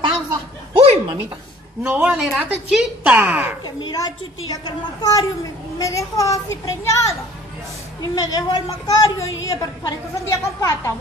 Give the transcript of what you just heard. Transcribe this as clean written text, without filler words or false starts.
Panza. Uy, mamita. No, alegrate, chita. Que mira, chitilla, que el Macario me dejó así preñada. Y me dejó el Macario y parezco sandía con pata.